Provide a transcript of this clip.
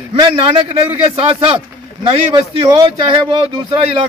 मैं नानक नगर के साथ साथ नई बस्ती हो चाहे वो दूसरा इलाका।